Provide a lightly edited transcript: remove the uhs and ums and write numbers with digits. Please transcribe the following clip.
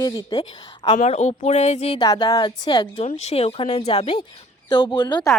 দিতে। আমার ওপরে যে দাদা আছে একজন, সে ওখানে যাবে, তো বললো।